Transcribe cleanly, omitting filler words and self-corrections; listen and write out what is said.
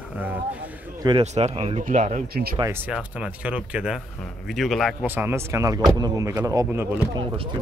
Ko'ryapsizlar, lyuklari 3-pozitsiya, avtomatik korobkada. Videoga like bosamiz, kanalga obuna bo'lmaganlar obuna bo'lib, qo'ng'iroq.